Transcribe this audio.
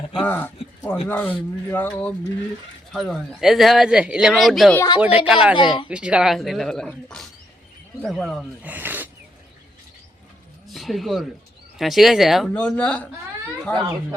হ্যাঁ, পড়াশোনা করে, ও বিড়ি ছাড় হয় না। এই যে, হ্যাঁ, যে ইলে আমার ওটা ওটা কালা আছে, বেশি কালা আছে ইলে বলে। দেখো না, সে করে। হ্যাঁ, ঠিক আছে। না। খারাপ।